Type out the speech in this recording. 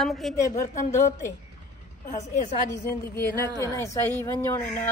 کم کیتے، برتن دھوتے، بس اے ساݙی زندگی ہے، نہ کہ نہیں صحیح ونڄݨ نہ۔